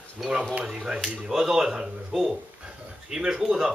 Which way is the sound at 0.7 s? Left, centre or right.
Right.